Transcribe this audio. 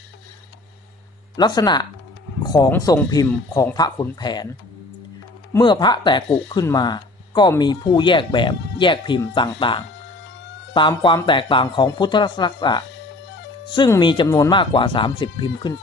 ลักษณะ ของทรงพิมพ์ของพระขุนแผน เมื่อพระแตกกุขึ้นมาก็มีผู้แยกแบบแยกพิมพ์ต่างๆ ตามความแตกต่างของพุทธลักษณะ ซึ่งมีจำนวนมากกว่า 30 พิมพ์ขึ้น